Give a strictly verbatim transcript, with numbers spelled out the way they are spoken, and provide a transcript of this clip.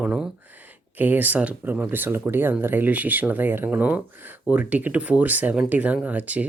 போனோம். கேஎஸ்ஆர்புரம் அப்படி சொல்லக்கூடிய அந்த ரயில்வே ஸ்டேஷனில் தான் இறங்கணும். ஒரு ticket four seventy தாங்க ஆச்சு.